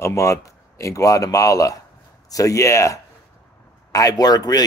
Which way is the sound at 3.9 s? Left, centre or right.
Left.